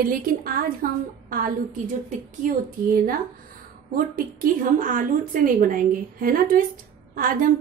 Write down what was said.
लेकिन आज हम आलू की जो टिक्की होती है ना, वो टिक्की हम आलू से नहीं बनाएंगे, है ना ट्विस्ट। आज हम